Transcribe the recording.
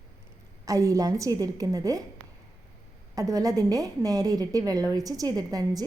അരിയിലാണ് ചെയ്തെടുക്കുന്നത്. അതുപോലെ അതിന്റെ നേരെ ഇരട്ടി വെള്ളമൊഴിച്ച് ചെയ്തെടുത്ത് 5.